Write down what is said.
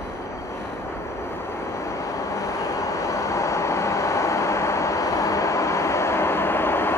(no speech)